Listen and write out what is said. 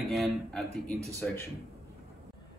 Again at the intersection.